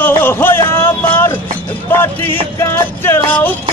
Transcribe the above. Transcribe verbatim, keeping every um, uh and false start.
আমার বাটি কাচরাও।